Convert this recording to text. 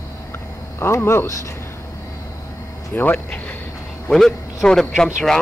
Almost. You know what? When it sort of jumps around.